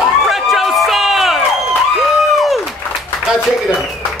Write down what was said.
Retrosaur! Now check it out.